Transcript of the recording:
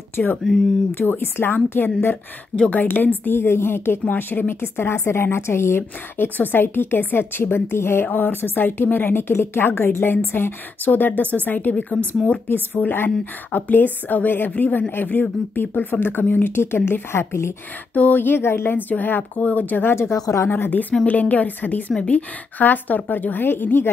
जो इस्लाम के अंदर जो गाइडलाइंस दी गई हैं कि एक माशरे में किस तरह से रहना चाहिए, एक सोसाइटी कैसे अच्छी बनती है और सोसाइटी में रहने के लिए क्या गाइडलाइंस हैं, so that the society becomes more peaceful and a place where every people from the community can live happily। तो ये गाइडलाइंस जो है आपको जगह जगह कुरान और हदीस में मिलेंगे और इस हदीस में भी ख़ास तौर पर जो है इन्हीं।